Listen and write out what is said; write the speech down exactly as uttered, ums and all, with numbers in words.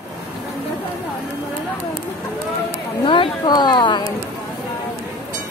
North Point.